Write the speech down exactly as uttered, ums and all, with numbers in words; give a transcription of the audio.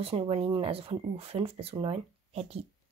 U-Bahn-Linien, also von U fünf bis U neun, fährt die.